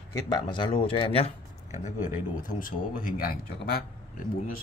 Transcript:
Kết bạn vào Zalo cho em nhé. Em sẽ gửi đầy đủ thông số và hình ảnh cho các bác. Bốn.